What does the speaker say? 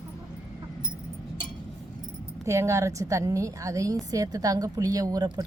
தேங்காய் அரைச்சி தண்ணி அதையும் சேர்த்து தாங்க புளியை ஊற போட்டு.